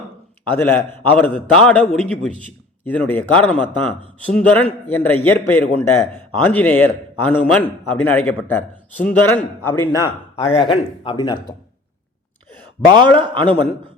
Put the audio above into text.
அதில் அவரது தாடை ஒடுங்கி போயிடுச்சு. இதனுடைய காரணமாக தான் சுந்தரன் என்ற இயற்பெயர் கொண்ட ஆஞ்சநேயர் அனுமன் அப்படின்னு அழைக்கப்பட்டார். சுந்தரன் அப்படின்னா அழகன் அப்படின்னு அர்த்தம். பால அனுமன்.